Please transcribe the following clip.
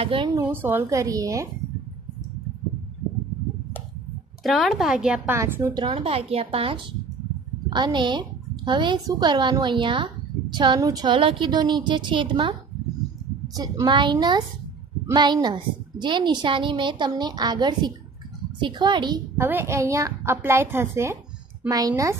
આગળનું સોલ્વ કરીએ. 3/5નું 3/5 અને હવે શું કરવાનું? અહીંયા છનું છ લખી દો નીચે છેદમાં, માઇનસ માઇનસ, જે નિશાની મેં તમને આગળ શીખવાડી, હવે અહીંયા અપ્લાય થશે. માઇનસ.